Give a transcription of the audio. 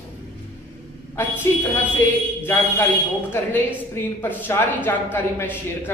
अच्छी तरह से जानकारी नोट कर ले, स्क्रीन पर सारी जानकारी मैं शेयर कर।